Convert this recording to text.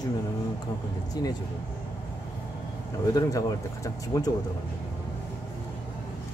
주면은 그만큼 이제 진해지고, 웨더링 작업할 때 가장 기본적으로 들어가는 거예요.